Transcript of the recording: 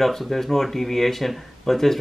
Up, so there's no deviation, but this